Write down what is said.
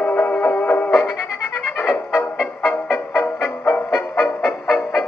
(no speech)